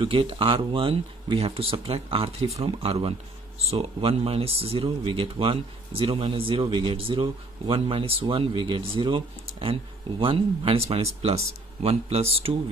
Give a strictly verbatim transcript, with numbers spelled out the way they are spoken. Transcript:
To get R one, we have to subtract R three from R one. So one minus zero, we get one, zero minus zero, we get zero, one minus one, we get zero, and one minus minus plus, one plus two.